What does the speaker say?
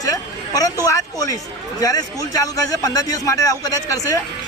છે. પરંતુ આ જ પોલીસ જ્યારે સ્કૂલ ચાલુ થશે, 15 દિવસ માટે આવું કદાચ કરશે.